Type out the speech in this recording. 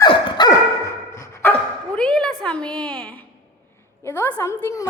புரியல சாமி, ஏதோ சம்திங்.